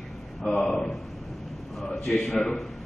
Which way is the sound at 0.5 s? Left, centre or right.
Centre.